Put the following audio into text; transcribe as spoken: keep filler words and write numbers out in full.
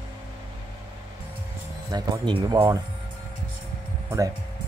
Đây các bác nhìn cái bo này, nó đẹp.